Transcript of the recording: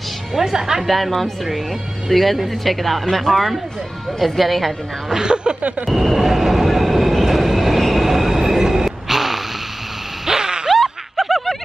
Where's that? Bad Moms 3. So you guys need to check it out. And my arm is getting heavy now.